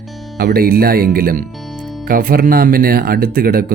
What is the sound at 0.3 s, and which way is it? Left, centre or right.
Speech, right.